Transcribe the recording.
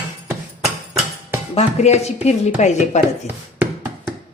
भाकरी अशी फिरली पाहिजे परत.